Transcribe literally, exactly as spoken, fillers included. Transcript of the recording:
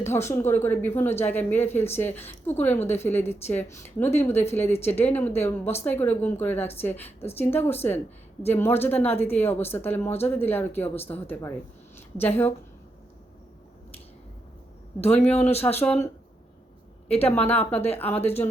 ধর্ষণ করে করে বিভিন্ন জায়গায় মেরে ফেলছে, পুকুরের মধ্যে ফেলে দিচ্ছে, নদীর মধ্যে ফেলে দিচ্ছে, ড্রেনের মধ্যে বস্তায় করে গুম করে রাখছে। তো চিন্তা করছেন যে মর্যাদা না দিতে এই অবস্থা, তাহলে মর্যাদা দিলে আরও কী অবস্থা হতে পারে? যাই হোক, ধর্মীয় অনুশাসন এটা মানা আপনাদের আমাদের জন্য।